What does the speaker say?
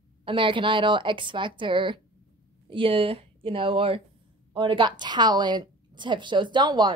American Idol, X Factor, you know, or the Got Talent type shows. Don't watch.